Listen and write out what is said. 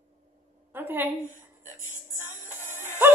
Okay.